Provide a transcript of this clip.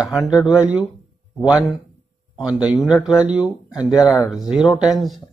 100 value, 1 on the unit value, and there are 0 tens.